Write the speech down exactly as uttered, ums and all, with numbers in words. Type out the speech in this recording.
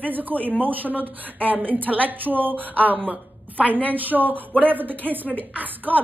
Physical, emotional, um, intellectual, um, financial, whatever the case may be. Ask God.